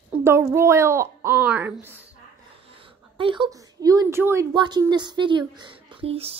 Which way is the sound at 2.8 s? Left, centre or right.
Right.